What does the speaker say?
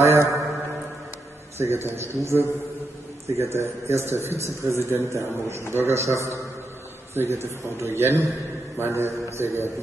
Meyer, sehr geehrter Herr Stuwe, sehr geehrter erster Vizepräsident der Hamburgischen Bürgerschaft, sehr geehrte Frau Doyen, meine sehr geehrten